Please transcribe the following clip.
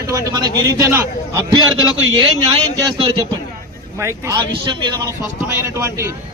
మన గిరిజన అభ్యర్థులకు ఏ న్యాయం చేస్తారు చెప్పండి. ఆ విషయం మీద మనం స్పష్టమైనటువంటి